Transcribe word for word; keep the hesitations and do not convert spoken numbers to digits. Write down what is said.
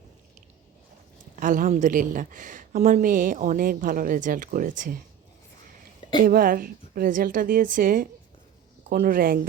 আলহামদুলিল্লাহ, আমার মেয়ে অনেক ভালো রেজাল্ট করেছে। এবার রেজাল্টটা দিয়েছে, কোনো র্যাঙ্ক।